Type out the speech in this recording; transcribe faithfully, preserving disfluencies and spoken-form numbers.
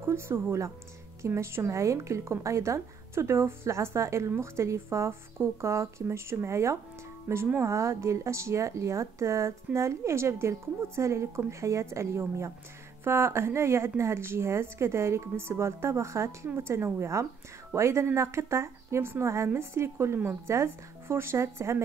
بكل سهولة. كما شفتوا معايا يمكن لكم أيضا تضعوا في العصائر المختلفة، في كوكا. كما شفتوا معايا مجموعة ديال الأشياء اللي غتنال الإعجاب ديالكم وتسهل عليكم الحياة اليومية. فهنايا عندنا هذا الجهاز كذلك بالنسبة للطبخات المتنوعة، وأيضا هنا قطع اللي مصنوعة من السيليكون الممتاز، فرشاه عمل.